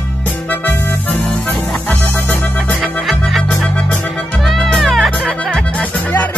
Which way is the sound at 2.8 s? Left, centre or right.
Centre.